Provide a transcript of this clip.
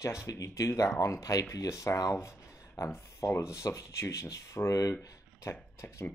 Suggest that you do that on paper yourself and follow the substitutions through. Take some